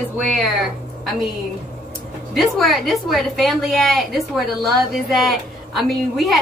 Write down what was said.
Is where, I mean, this where the family at, this where the love is at. I mean, we had